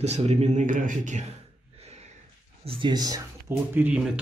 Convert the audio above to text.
Современной графики. Здесь по периметру.